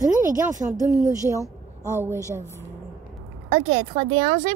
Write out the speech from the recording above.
Venez les gars, on fait un domino géant. Oh ouais, j'avoue. Ok, 3D 1, j'ai.